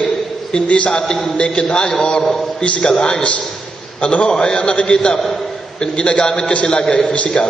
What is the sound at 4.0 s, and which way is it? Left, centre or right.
Speech, left.